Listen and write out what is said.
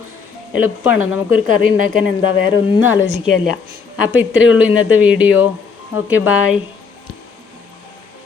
എളുപ്പമാണ് നമുക്കൊരു കറി ഉണ്ടാക്കാൻ, എന്താ വേറെ ഒന്നും ആലോചിക്കാനില്ല. അപ്പോൾ ഇത്രയേ ഉള്ളൂ ഇന്നത്തെ video. Okay, bye.